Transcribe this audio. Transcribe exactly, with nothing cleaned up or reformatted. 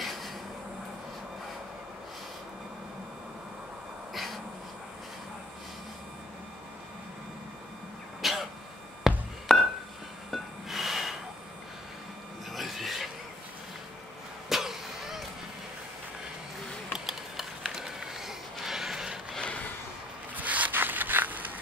Давай здесь.